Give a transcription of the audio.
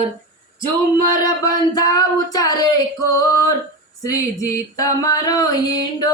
ઝુમર બંધાવું ચારે કોર, શ્રીજી તમારો હિંડો.